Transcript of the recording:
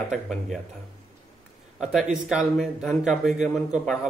तक बन गया था। अतः इस काल में धन का बहिर्गमन को बढ़ावा।